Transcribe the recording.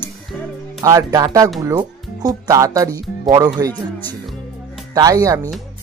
আর ডাঁটাগুলো খুব তাড়াতাড়ি বড় হয়ে যাচ্ছিল, তাই আমি।